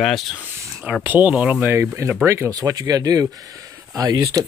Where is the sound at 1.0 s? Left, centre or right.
Right.